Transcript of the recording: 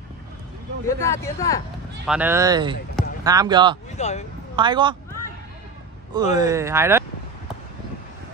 Tiến ra, tiến ra. Phan ơi. Nam kìa. Hay quá. Ui, hay đấy.